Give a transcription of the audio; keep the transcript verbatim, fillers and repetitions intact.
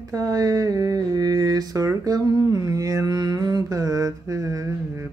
தாயே சொர்க்கம் என்பது.